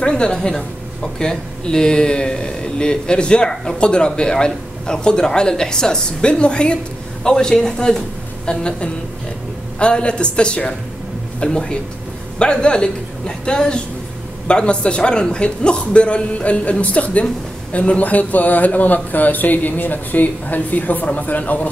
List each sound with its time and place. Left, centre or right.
0.0 s a woman's voice: centre